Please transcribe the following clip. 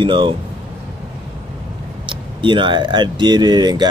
I did it and got